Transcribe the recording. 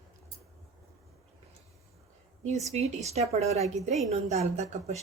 ನೀವು ಸ್ವೀಟ್ ಇಷ್ಟಪಡೋರಾಗಿದ್ದರೆ ಇನ್ನೊಂದು ಅರ್ಧ ಕಪ್ಪಷ್ಟು.